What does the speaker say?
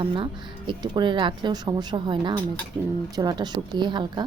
না, একটু করে রাখলেও সমস্যা হয় না। আমি চোলাটা শুকিয়ে হালকা।